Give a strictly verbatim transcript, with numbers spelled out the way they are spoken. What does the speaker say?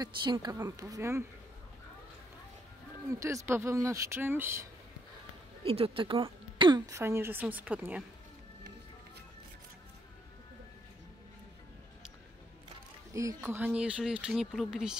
Cienka wam powiem. To jest bawełna z czymś. I do tego fajnie, że są spodnie. I kochani, jeżeli jeszcze nie polubiliście